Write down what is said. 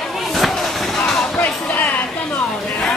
Oh, right to the eye. Come on now.